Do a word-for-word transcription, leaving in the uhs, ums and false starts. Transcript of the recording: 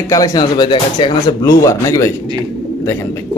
Collection আছে ভাই, দেখাচ্ছি। এখানে আছে ব্লু বার নাকি ভাই? জি। দেখেন ভাই।